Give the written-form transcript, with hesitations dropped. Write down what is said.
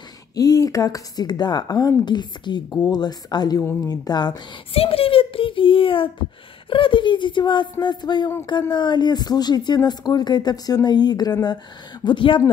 И, как всегда, ангельский голос Алёни, да. Всем привет-привет! Рада видеть вас на своем канале. Слушайте, насколько это все наиграно. Вот явно.